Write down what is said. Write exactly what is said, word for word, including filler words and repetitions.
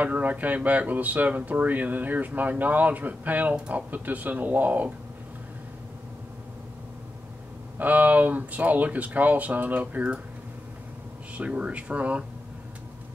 And I came back with a seven three, and then here's my acknowledgement panel. I'll put this in the log. Um, so I'll look his call sign up here, see where he's from.